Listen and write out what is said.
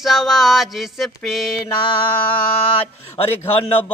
सवाजिश पे नाज। अरे घन।